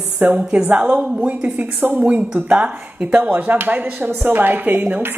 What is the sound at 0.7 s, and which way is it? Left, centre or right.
Speech, right.